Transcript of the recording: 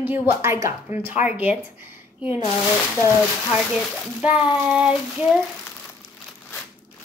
You what I got from Target. You know, the Target bag.